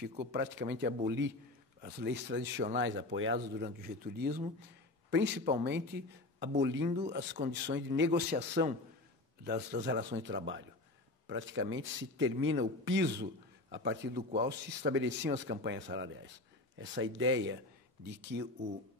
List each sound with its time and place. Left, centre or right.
0.0 s a man's voice: right
6.8 s speech: centre
7.2 s a man's voice: right